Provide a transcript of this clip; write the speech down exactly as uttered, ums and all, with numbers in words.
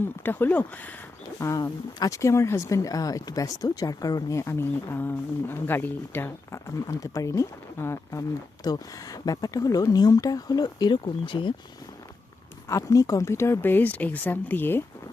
হলো, আজকে আমার হাজব্যান্ড একটু ব্যস্ত, যার কারণে আমি গাড়িটা আনতে পারিনি। তো ব্যাপারটা হলো, নিয়মটা হলো এরকম যে আপনি computer based exam দিয়ে।